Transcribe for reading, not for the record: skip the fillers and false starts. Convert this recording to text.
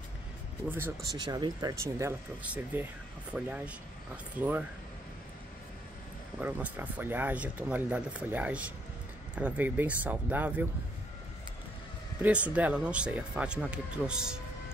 Vou ver se eu consigo chegar bem pertinho dela para você ver a folhagem, a flor. Agora eu vou mostrar a folhagem, a tonalidade da folhagem. Ela veio bem saudável. O preço dela, não sei, a Fátima que trouxe.